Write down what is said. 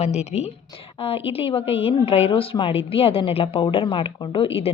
ಬಂದಿದ್ವಿ. ಇಲ್ಲಿ ಇವಾಗ ಏನು ಡ್ರೈ ರೋಸ್ಟ್ ಮಾಡಿದ್ವಿ ಅದನ್ನೆಲ್ಲ ಪೌಡರ್ ಮಾಡಿಕೊಂಡು ಇದನ್ನು.